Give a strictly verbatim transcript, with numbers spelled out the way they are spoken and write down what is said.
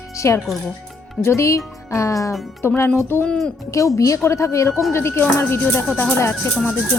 Share করব। যদি তোমরা নতুন কেউ বিয়ে করে থাকো, এরকম যদি কেউ আমার ভিডিও দেখো, তাহলে আজকে তোমাদের জন্য।